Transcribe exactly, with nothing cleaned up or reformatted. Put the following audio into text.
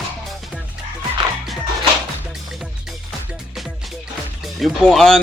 Yung pong.